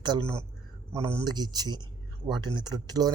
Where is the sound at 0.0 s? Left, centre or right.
Centre.